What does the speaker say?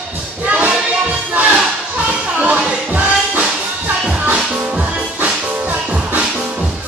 Now here is the slow cha-cha, lunge, cha-cha, lunge, cha-cha.